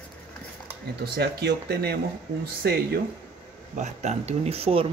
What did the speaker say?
Entonces aquí obtenemos un sello bastante uniforme.